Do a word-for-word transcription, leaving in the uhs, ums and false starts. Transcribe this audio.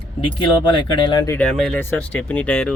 Dicky లోపల ఎక్కడ ఎలాంటి డ్యామేజ్ లేదు sir. Stepney tyre.